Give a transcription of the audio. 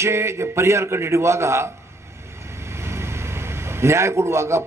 ಪರಿಹಾರ ಕಂಡುಹಿಡಿಯುವಾಗ, ನ್ಯಾಯ ಕೊಡುವಾಗ.